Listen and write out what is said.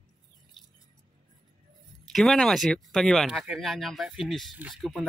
Gimana Mas Bang Iwan? Akhirnya nyampe finish meskipun.